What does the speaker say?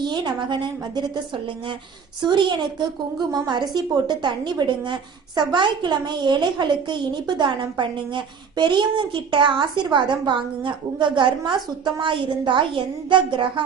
நமகன மந்திரத்தை சொல்லுங்க. சூரியனுக்கு குங்குமம் அரிசி போட்டு தண்ணி விடுங்க. செவ்வாய்க்கிழமை ஏழைகளுக்கு இனிப்பு தானம் பண்ணுங்க. பெரியவங்க கிட்ட ஆசீர்வாதம் வாங்குங்க. உங்க கர்மா சுத்தமா இருந்தா எந்த கிரகம்.